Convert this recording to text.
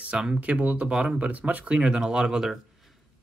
Some kibble at the bottom, but it's much cleaner than a lot of other